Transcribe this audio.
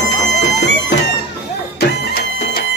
(no speech)